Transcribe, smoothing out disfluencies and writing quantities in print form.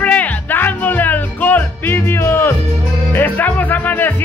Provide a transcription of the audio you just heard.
Dándole alcohol, vídeos. Estamos amaneciendo.